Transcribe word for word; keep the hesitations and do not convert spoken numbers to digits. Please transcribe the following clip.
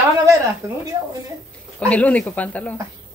Van a ver hasta en un video, ¿eh? Con el único pantalón.